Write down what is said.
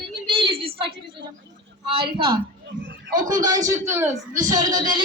Zengin değiliz biz, fakiriz hocam. Harika. Okuldan çıktınız. Dışarıda deli.